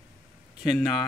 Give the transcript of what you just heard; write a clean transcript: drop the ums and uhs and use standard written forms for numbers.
Cannot.